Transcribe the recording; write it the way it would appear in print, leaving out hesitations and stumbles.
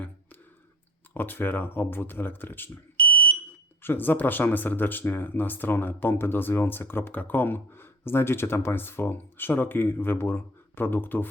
Otwiera obwód elektryczny. Zapraszamy serdecznie na stronę pompydozujace.com. Znajdziecie tam Państwo szeroki wybór produktów.